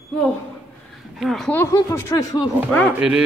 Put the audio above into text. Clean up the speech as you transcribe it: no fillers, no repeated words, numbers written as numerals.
Whoa. Hula hoop, let's try hula hoop. It